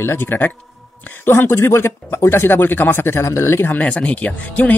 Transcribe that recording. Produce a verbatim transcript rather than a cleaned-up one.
जिक्रा टैग। तो हम कुछ भी बोल के, उल्टा सीधा बोल के कमा सकते थे अल्हम्दुलिल्लाह, लेकिन हमने ऐसा नहीं किया। क्यों नहीं?